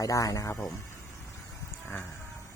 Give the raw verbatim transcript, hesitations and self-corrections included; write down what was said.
ได้นะครับผม อ่า